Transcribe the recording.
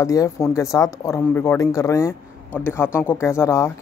दिया है फ़ोन के साथ और हम रिकॉर्डिंग कर रहे हैं और दिखाता हूँ आपको कैसा रहा।